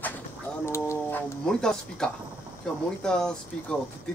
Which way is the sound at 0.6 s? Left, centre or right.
Left.